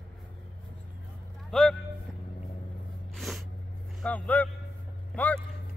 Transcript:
Left. Come left. March.